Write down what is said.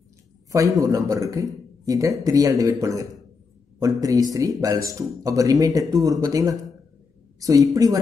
5 ஒரு நம்பர் இருக்குது, இதை 3ஆல் டிவைட் பண்ணுங்கள். 1 3 is 3, balance 2. அப்போ ரிமைண்டர் 2 வருது பார்த்தீங்களா? ஸோ இப்படி வர